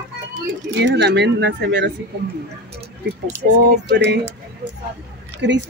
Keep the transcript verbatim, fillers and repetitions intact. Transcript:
Y eso también hace ver así como tipo cobre.